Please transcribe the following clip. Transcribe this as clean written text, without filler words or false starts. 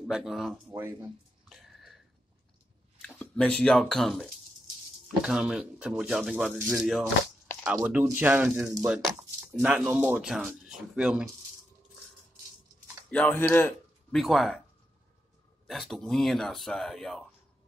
Back on waving. Make sure y'all comment. Comment, tell me what y'all think about this video. I will do challenges, but not no more challenges. You feel me? Y'all hear that? Be quiet. That's the wind outside, y'all.